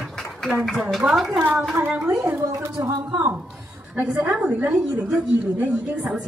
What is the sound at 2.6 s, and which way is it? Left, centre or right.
Speech, right.